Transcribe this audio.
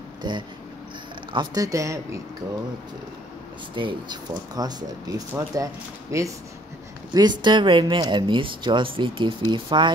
Then after that, we go to stage for concert. Before that, Mr. Raymond and Miss Joyce give me 5.